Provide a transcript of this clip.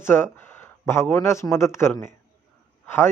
भागवण्यास मदत करणे. हा.